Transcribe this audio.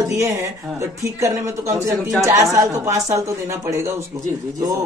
दिए हैं, तो ठीक करने में तो कम से कम 3-4 साल तो 5 साल तो देना पड़ेगा उसको। तो।